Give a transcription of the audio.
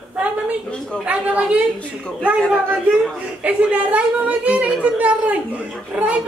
Right, mommy? Right, Mama again? You should go Right, Mama again? Isn't that right, Mama again? Isn't that right? Right?